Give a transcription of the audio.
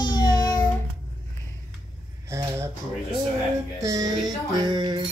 Happy We're just so happy, guys. Birthday, dear.